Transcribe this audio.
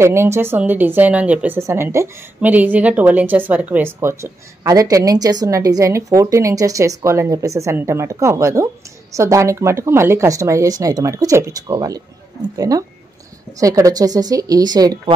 10 inches ఉంది design అని చెప్పేసి అంటే మీరు ఈజీగా 12 ఇంచెస్ వరకు వేసుకోవచ్చు. అదే 10 ఇంచెస్ ఉన్న డిజైన్ని 14 ఇంచెస్ చేసుకోవాలని చెప్పేసి అంటే మటుకు అవ్వదు. సో దానికి మటుకు మళ్ళీ కస్టమైజేషన్ అయితే మటుకు చేయించుకోవాలి. ఓకేనా. సో ఇక్కడ వచ్చేసేసి ఈ షేడ్.